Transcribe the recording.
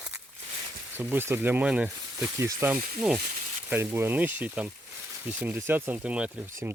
Особисто для мене такий штамб, ну, хай буде нижчий, там 80 см,